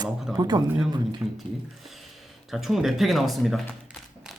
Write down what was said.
마법 카드가 볼게 없네요. 태양검 인피니티. 자, 총 4팩이 남았습니다.